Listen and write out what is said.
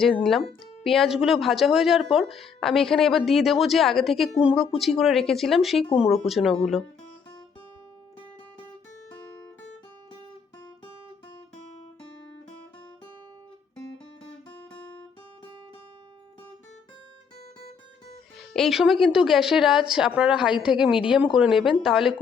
নিলাম। পেঁয়াজগুলো ভাজা হয়ে যাওয়ার পর আমি এখানে এবার দিয়ে দেবো যে আগে থেকে কুমড়ো কুচি করে রেখেছিলাম সেই কুমড়ো কুচোনোগুলো। এই সময় কিন্তু গ্যাসের আঁচ আপনারা হাই থেকে মিডিয়াম করে নেবেন, তাহলে।